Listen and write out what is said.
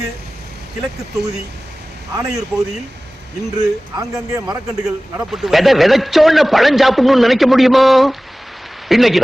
கிழக்கு தொகுதி ஆனையூர் பகுதியில் இன்று ஆங்கங்கே மரக்கன்றுகள் நடப்பட்டு விதை விதைச்சோன்னு பழம் சாப்பிடணும்னு நினைக்க முடியுமோ? இன்னைக்கு.